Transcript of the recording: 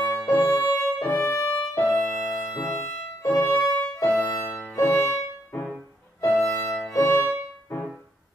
(no speech)